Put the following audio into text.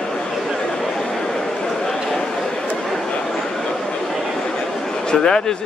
So that is